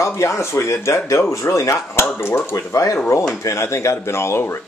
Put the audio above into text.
I'll be honest with you, that dough is really not hard to work with. If I had a rolling pin, I think I'd have been all over it.